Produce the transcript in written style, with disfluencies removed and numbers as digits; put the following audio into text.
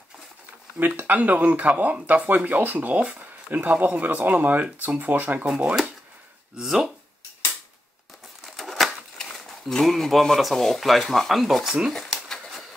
Mit anderen Cover. Da freue ich mich auch schon drauf. In ein paar Wochen wird das auch nochmal zum Vorschein kommen bei euch. So. Nun wollen wir das aber auch gleich mal unboxen.